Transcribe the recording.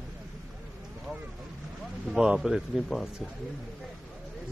बाप रे, इतनी पास से।